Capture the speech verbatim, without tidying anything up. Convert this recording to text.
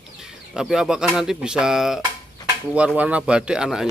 Tapi apakah nanti bisa keluar warna batik anaknya?